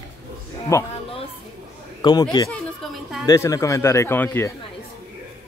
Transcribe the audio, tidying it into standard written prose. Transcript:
Bom, como que é? Deixa aí nos comentários. Deixa no comentário aí como que é.